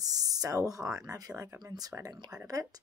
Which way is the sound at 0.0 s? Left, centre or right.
Right.